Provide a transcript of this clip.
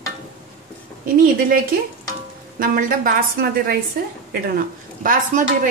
ഇനി ഇതിലേക്ക് നമ്മളുടെ ബാസ്മതി റൈസ് ഇടണം. ബാസ്മതി.